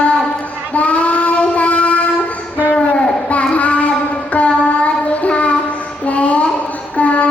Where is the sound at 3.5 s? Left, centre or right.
Left.